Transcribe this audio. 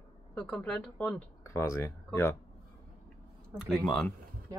So komplett rund. Quasi, Guck. Ja. Okay. Leg mal an. Ja.